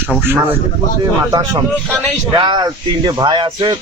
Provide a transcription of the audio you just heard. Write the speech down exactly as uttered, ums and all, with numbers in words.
মানসিক প্রতি মাথার সমস্যা। এরা তিনটে ভাই আছে।